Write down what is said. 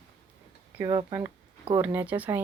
किंवा आपण कोरण्याच्या साहाय्याने.